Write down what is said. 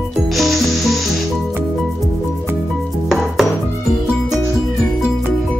(no speech)